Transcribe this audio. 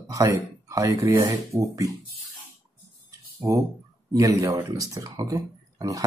हा एक रे आहे OP, OL घ्या वाटलंच तर, ओके. आणि हा.